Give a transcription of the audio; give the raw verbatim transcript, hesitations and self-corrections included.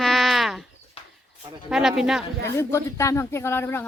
ค่ะ ไปละพี่น้อง อย่าลืมกดติดตามทางเจ๊ของเราด้วยพี่น้อง.